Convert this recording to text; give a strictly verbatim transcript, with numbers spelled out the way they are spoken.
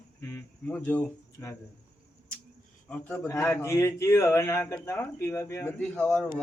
હમ. હું જઉં. ના જઉં. હવે તો બધી હા, જીએ જીએ હવે ના કરતા હો, પીવા પીવા. બધી હવાર.